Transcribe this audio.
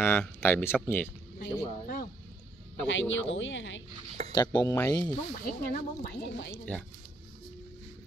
Thầy bị sốc nhiệt. Đúng rồi. Phải không? Thầy nhiêu tuổi vậy thầy? Chắc bốn mấy. 47, nghe nó 47. 47. Dạ.